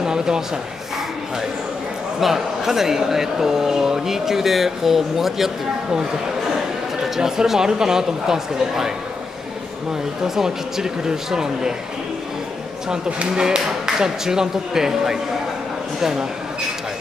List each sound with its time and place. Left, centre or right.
0.0 s speech: centre
2.1 s speech: centre
7.2 s speech: centre
10.2 s speech: centre
13.4 s speech: centre